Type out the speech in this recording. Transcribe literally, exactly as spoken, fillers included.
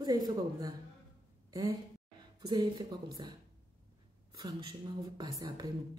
Vous avez fait quoi comme ça? Hein? Vous avez fait quoi comme ça? Franchement, vous passez après nous.